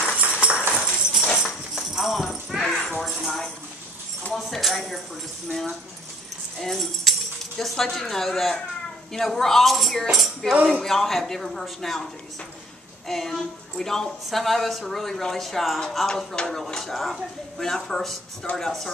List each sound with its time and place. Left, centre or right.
0.2 s a sound: right
1.3 s horse: centre
4.3 s a woman's voice: centre